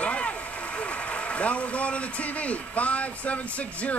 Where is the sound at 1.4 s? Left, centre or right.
Left.